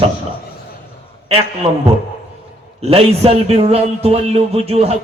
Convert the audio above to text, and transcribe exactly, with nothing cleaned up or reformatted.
এক নম্বর, লাইসাল বিররা আন তুওয়াল্লু।